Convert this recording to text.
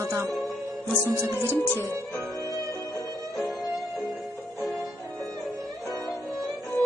Adam. Nasıl unutabilirim ki?